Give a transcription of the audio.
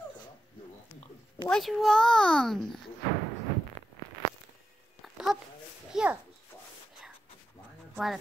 What's wrong? Pup, here. What?